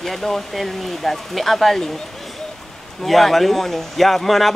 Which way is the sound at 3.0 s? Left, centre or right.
Centre.